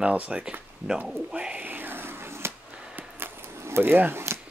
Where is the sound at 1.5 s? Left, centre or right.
Right.